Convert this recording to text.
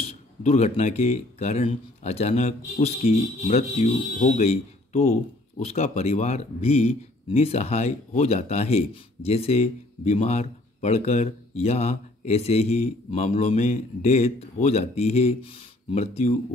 दुर्घटना के कारण अचानक उसकी मृत्यु हो गई तो उसका परिवार भी निसहाय हो जाता है। जैसे बीमार पड़कर या ऐसे ही मामलों में डेथ हो जाती है, मृत्यु।